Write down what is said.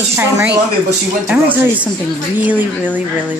Time, right? Colombia, but she went to I'm going to tell you something really, really, really,